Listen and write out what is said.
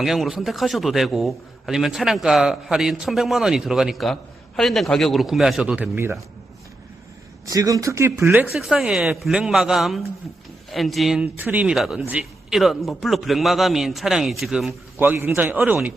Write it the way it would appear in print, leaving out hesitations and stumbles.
방향으로 선택하셔도 되고, 아니면 차량가 할인 1,100만 원이 들어가니까 할인된 가격으로 구매하셔도 됩니다. 지금 특히 블랙 색상의 블랙 마감 엔진 트림이라든지 이런 머플러 블랙 마감인 차량이 지금 구하기 굉장히 어려우니까.